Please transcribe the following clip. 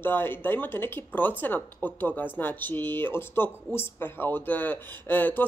Da imate neki procenat od toga, znači od tog uspeha, to.